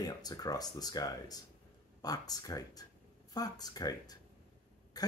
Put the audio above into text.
Dance across the skies. Boxkite, Foxkite.